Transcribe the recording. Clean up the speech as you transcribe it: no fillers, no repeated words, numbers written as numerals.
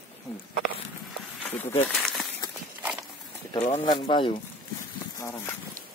Itu guys. Didol online payu. Larang.